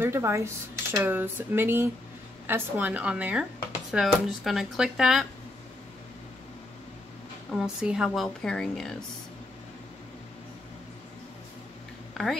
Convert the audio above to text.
Device shows Mini S1 on there. So I'm just going to click that and we'll see how well pairing is. All right.